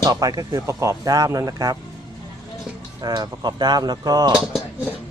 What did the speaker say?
ต่อไปก็คือประกอบด้ามแล้วนะครับ ประกอบด้ามแล้วก็